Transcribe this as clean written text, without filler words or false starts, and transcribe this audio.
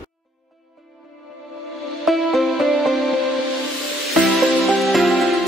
(no speech)